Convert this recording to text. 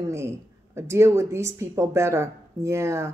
Me. Deal with these people better. Yeah.